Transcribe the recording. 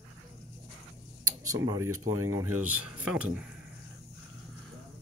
Somebody is playing on his fountain.